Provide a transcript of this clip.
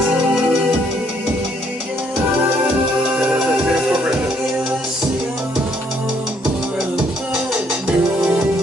Yeah, that's it. Xenos Corporation.